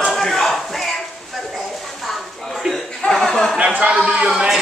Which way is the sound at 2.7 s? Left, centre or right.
Centre.